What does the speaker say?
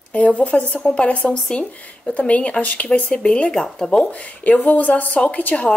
Eu vou fazer essa comparação sim, eu também acho que vai ser bem legal, tá bom? Eu vou usar só o kit.